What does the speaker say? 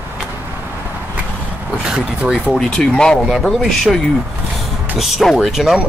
There's 5342 model number. Let me show you the storage, and I'm